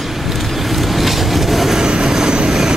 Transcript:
(no speech)